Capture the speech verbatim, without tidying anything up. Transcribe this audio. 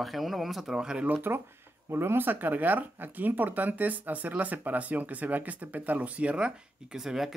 Trabajé uno, vamos a trabajar el otro. Volvemos a cargar. Aquí importante es hacer la separación, que se vea que este pétalo cierra y que se vea que